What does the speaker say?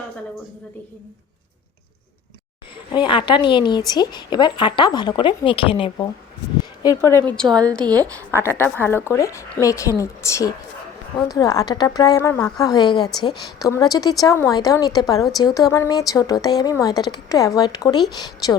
তাহলে বন্ধুরা দেখে নিই। আমি আটা নিয়ে নিয়েছি, এবার আটা ভালো করে মেখে নেব। এরপরে আমি জল দিয়ে আটাটা ভালো করে মেখে নিচ্ছি। বন্ধুরা, আটাটা প্রায় আমার মাখা হয়ে গেছে। তোমরা যদি চাও ময়দাও নিতে পারো, যেহেতু আমার মেয়ে ছোট তাই আমি ময়দাটাকে একটু অ্যাভয়েড করেই চলি।